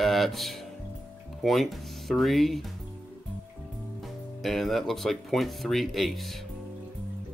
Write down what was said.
At 0.3, and that looks like 0.38.